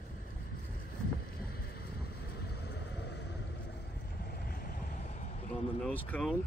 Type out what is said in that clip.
Put on the nose cone.